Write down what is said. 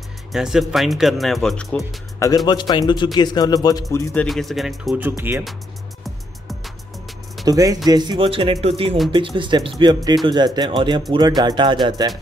यहाँ से फाइंड करना है वॉच को। अगर वॉच फाइंड हो चुकी है, इसका मतलब वॉच पूरी तरीके से कनेक्ट हो चुकी है। तो गाइस, जैसी वॉच कनेक्ट होती है, होम पेज पे स्टेप्स भी अपडेट हो जाते हैं और यहाँ पूरा डाटा आ जाता है।